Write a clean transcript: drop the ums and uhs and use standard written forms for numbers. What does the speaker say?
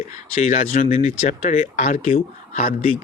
সেই রাজনন্দিনীর চ্যাপ্টারে আর কেউ হাত দিক।